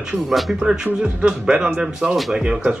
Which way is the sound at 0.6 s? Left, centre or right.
Centre.